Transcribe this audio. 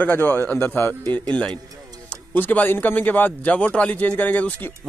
का जो अंदर था इनलाइन। उसके बाद इनकमिंग के बाद जब वो ट्रॉली चेंज करेंगे तो उसकी।